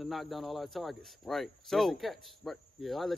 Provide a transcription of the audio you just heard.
Knock down all our targets. Right. So, Here's the catch. Right. Yeah, I'll let